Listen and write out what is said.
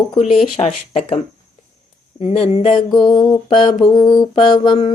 गोकुलेशाष्टकम्. नन्दगोपभूपवं.